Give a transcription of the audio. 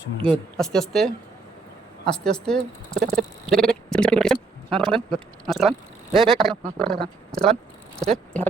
Good. আস্তে আস্তে আস্তে আস্তে।